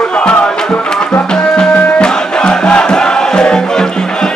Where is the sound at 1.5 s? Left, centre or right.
Left.